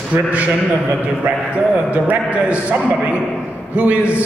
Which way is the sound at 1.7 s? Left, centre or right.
Right.